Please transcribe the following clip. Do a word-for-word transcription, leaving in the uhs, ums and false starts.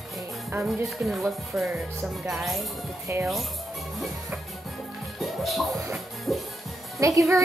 Okay, I'm just gonna look for some guy with a tail. Thank you very